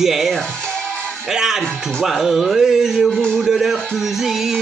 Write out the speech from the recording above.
Guerre. La victoire est au bout de leur fusil.